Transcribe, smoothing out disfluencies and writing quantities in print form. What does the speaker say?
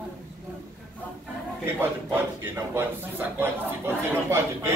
Quem pode, pode, quem não pode, se sacode. Se você não pode,